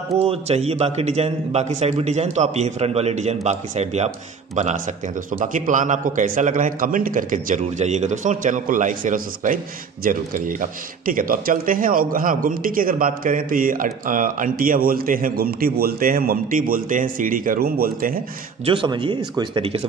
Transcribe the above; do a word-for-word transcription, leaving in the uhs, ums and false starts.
आपको चाहिए बाकी डिजाइन, बाकी साइड भी डिजाइन, तो आप यही फ्रंट वाले डिजाइन बाकी साइड भी आप बना सकते हैं दोस्तों। बाकी प्लान आपको कैसा लग रहा है कमेंट करके जरूर जाइएगा दोस्तों, और चैनल को लाइक शेयर और सब्सक्राइब जरूर करिएगा। ठीक है, तो अब चलते हैं। और हाँ, गुमटी की अगर बात करें तो ये अंटिया बोलते हैं, गुमटी बोलते हैं, ममटी बोलते हैं, सीढ़ी का रूम बोलते हैं, जो समझिए इसको इस तरीके से।